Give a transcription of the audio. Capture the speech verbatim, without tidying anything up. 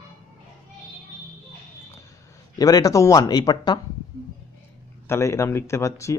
এবার এটা তো ওয়ান এই পার্টটা, তাহলে এরম লিখতে পারছি।